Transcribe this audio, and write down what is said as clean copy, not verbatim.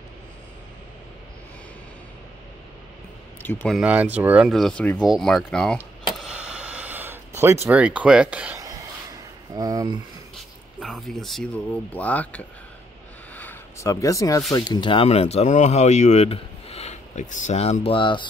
2.9, so we're under the 3 volt mark now. Plate's very quick. I don't know if you can see the little black. So I'm guessing that's like contaminants. I don't know how you would like sandblast.